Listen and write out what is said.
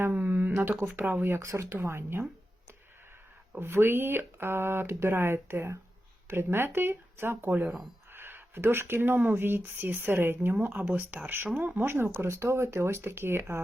На таку вправу, як сортування. Ви підбираєте предмети за кольором. В дошкільному віці, середньому або старшому можна використовувати ось такі.